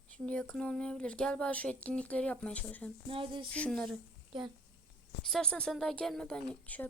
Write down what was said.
Şimdi yakın olmayabilir. Gel bari şu etkinlikleri yapmaya çalışalım. Neredesin? Şunları. Gel. İstersen sen daha gelme, ben şey.